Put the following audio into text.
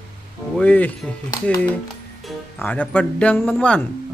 Wih, hehehe. Ada pedang teman-teman.